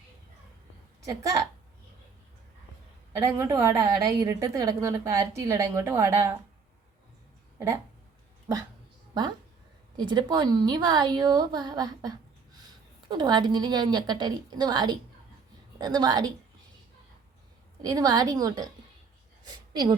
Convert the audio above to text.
ചെക്ക, എടാ ഇങ്ങോട്ട് വാടാ. എടാ ഇരുട്ടത്ത് കിടക്കുന്നോണ്ട് ക്ലാരിറ്റി ഇല്ലടാ, ഇങ്ങോട്ട് വാടാ. എടാ വാ വാ, ചേച്ചിയുടെ പൊന്നി വായോ, വാ വാ വാ, ഇങ്ങോട്ട് വാടി. നിന്നെ ഞാൻ ഞെക്കട്ടടി. ഇന്ന് വാടി, ഒന്ന് വാടി, ഇന്ന് വാടി ഇങ്ങോട്ട്, ഇങ്ങോട്ട്.